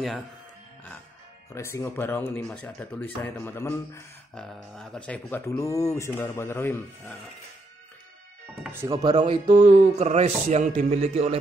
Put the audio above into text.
Nah, keris Singobarong ini masih ada tulisannya teman-teman. Akan saya buka dulu. Bismillahirrahmanirrahim. Singobarong itu keris yang dimiliki oleh